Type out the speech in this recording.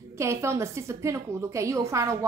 Okay, from the Six of Pentacles, okay? You are trying to